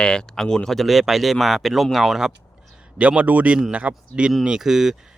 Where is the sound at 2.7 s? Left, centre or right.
Centre.